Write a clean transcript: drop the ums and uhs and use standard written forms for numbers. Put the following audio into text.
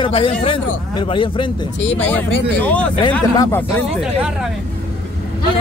Pero para allá enfrente. Pero para allá enfrente. Sí, para allá enfrente. Frente, papá, frente.